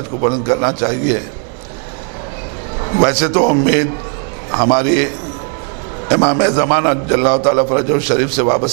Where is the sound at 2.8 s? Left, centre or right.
Right.